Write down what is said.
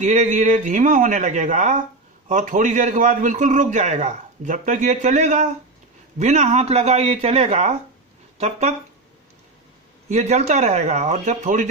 धीरे धीरे धीमा होने लगेगा और थोड़ी देर के बाद बिल्कुल रुक जाएगा। जब तक ये चलेगा, बिना हाथ लगाए ये चलेगा, तब तक ये जलता रहेगा। और जब थोड़ी